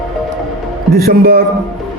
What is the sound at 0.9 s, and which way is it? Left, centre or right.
Speech, right.